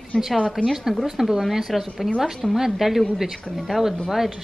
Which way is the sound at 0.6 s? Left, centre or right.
Centre.